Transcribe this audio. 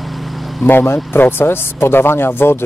Moment, proces podawania wody.